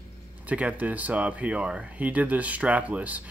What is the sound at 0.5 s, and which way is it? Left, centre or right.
Speech, centre.